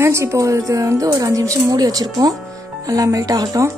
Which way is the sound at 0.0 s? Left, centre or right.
Right.